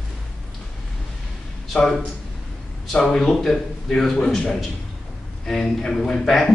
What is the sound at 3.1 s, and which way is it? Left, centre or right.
A man's voice, centre.